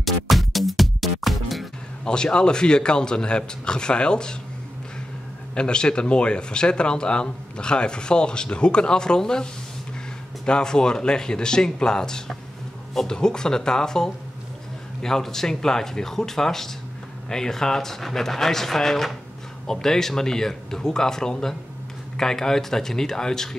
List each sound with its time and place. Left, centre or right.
0.0 s music: centre
2.0 s a man's voice: centre
5.5 s a man's voice: centre